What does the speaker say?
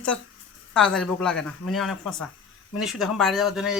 তো তাড়াতাড়ি ভোগ লাগে না, মিনি অনেক ফসা। মিনি শুধু এখন বাইরে যাওয়ার জন্য।